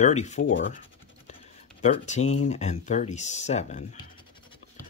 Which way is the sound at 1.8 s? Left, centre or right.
Left.